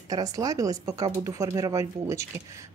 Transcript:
Расслабилось, пока буду формировать булочки.